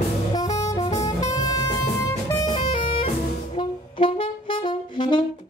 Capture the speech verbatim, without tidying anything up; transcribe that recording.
(no speech)